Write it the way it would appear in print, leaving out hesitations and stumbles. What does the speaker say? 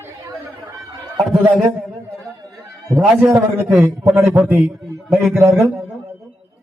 அடுத்ததாக ராஜியார் அவர்களுக்கு பொன்னாடை போர்த்தி மகிழ்கிறார்கள்.